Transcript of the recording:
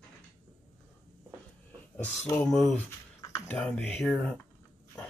A slow move down to here.